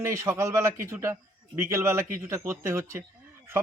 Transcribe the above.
সকালবেলা কিছুটা, বিকেলবেলা কিছুটা করতে হচ্ছে। সব।